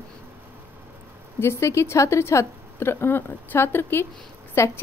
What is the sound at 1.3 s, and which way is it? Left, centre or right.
A woman's voice, left.